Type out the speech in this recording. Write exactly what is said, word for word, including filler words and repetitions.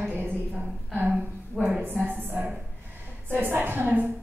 Ideas even, um, where it's necessary. So it's that kind of